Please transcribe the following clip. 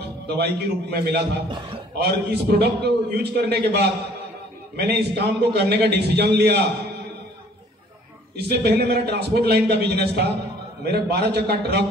दवाई के रूप में मिला था और इस प्रोडक्ट को यूज करने के बाद मैंने इस काम को करने का डिसीजन लिया। इससे पहले मेरा ट्रांसपोर्ट लाइन का बिजनेस था, मेरा 12 चक्का ट्रक।